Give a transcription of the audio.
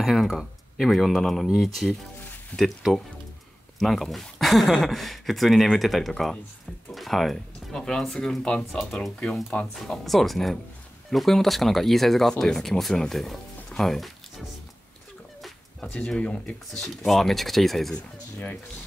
辺なんか M47 の21デッドなんかも普通に眠ってたりとか。はい。まあ、フランス軍パンツ、あと64パンツとかも。そうですね。64も確かなんかいいサイズがあったような気もするので、はい。そうです。確か 84XC です。わあ、めちゃくちゃいいサイズ。 84XC。